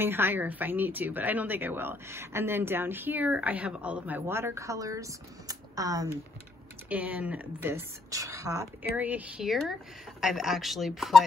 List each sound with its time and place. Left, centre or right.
0.0 s speech: centre